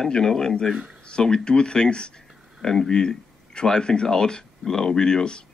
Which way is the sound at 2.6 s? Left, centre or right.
Centre.